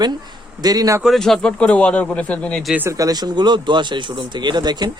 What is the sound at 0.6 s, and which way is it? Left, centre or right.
Speech, right.